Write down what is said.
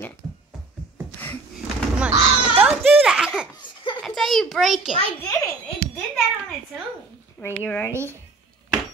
Come on. Don't do that. That's how you break it. I didn't. It did that on its own. Are you ready?